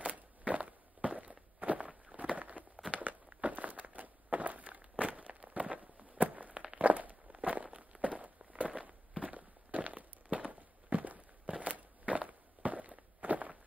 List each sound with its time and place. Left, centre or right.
0.0 s walk: right